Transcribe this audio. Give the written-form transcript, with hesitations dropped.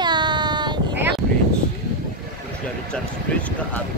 Yang ini Bridge. Terus dari Charles Bridge ke.